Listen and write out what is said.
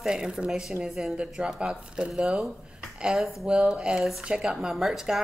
That information is in the Dropbox below, as well as check out my merch, guys.